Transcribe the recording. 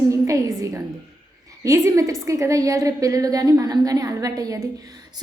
ఇంకా ఈజీగా ఉంది. ఈజీ మెథడ్స్కే కదా ఇవాళ రేపు పిల్లలు కానీ మనం కానీ అలవాటు అయ్యేది.